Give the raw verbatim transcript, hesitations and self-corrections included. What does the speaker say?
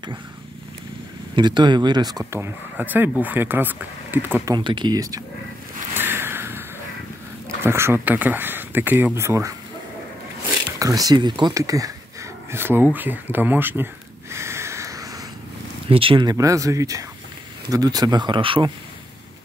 В итоге виріс котом. А цей був якраз кіт котом такий є. Так що така, такий обзор. Красиві котики, віслоухі, домашні. Нічим не брезують, ведуть себе хорошо.